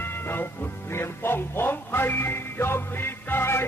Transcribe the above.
เราผุดเตรียมป้องของภัยยอมพลีกาย